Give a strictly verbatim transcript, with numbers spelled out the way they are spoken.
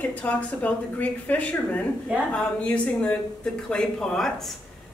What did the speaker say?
It talks about the Greek fishermen Yeah. um, using the, the clay pots.